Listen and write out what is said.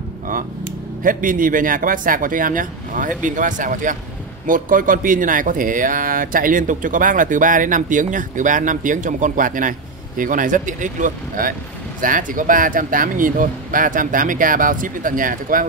Đó. Hết pin thì về nhà các bác sạc vào cho em nhé. Đó, hết pin các bác sạc vào cho em. Một con pin như này có thể chạy liên tục cho các bác là từ 3 đến 5 tiếng nhá, từ 3 đến 5 tiếng cho một con quạt như này. Thì con này rất tiện ích luôn. Đấy. Giá chỉ có 380.000 thôi, 380k bao ship đến tận nhà cho các bác.